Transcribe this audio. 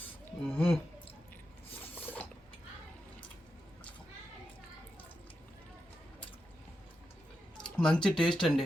మంచి టేస్ట్ అండి.